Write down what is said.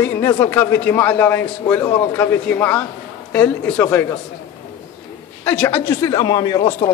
ال nasal cavity مع ال larynx وال oral cavity مع ال esophagus. اجي على الجزء الامامي rostral.